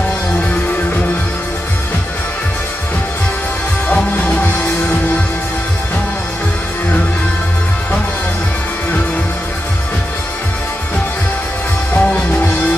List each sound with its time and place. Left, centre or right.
3.9 s music: left
11.9 s music: centre